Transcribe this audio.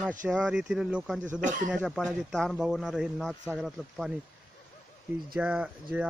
शहर येथील लोकांचे सुद्धा पिण्याच्या पाण्याची तहान भागवणारं हे नाथसागरातलं पाणी की जे.